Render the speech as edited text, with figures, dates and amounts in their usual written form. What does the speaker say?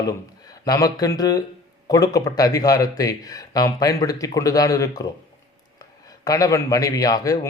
நமக்கென்று கொடுக்கப்பட்ட அதிகாரத்தை நாம் பயன்படுத்தி கொண்டுதான் இருக்கிறோம். கணவன் மனைவியாக.